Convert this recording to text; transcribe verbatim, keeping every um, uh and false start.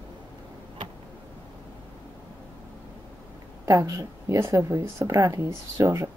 Также, если вы собрались все же.